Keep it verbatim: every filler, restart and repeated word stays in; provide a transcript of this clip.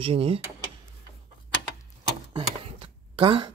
Така.